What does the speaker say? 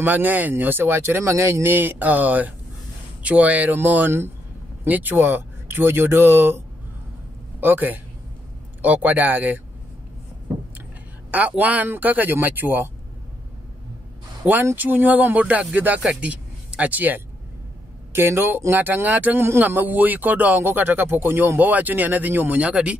Mang'eny osewachore mang'eny ni chuo ohero mon, ni chuo jodoho. Okay, ok wadage. Wan kaka joma chuo, wan chunywa gombo dak gi dhako adi achiel. Kendo ng'ato ang'ata ng'ama wuoyi kodongo kata kapok onyombo owacho ni an adhi nyuomo nyako adi.